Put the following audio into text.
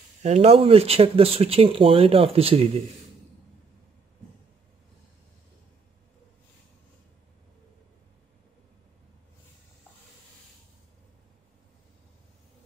And now we will check the switching point of this relay.